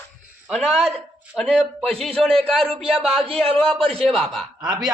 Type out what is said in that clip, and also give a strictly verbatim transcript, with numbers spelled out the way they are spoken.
અનાજ અને પચીસો ને એકાવન રૂપિયા બાવજી આલવા પડશે બાપા. આપી.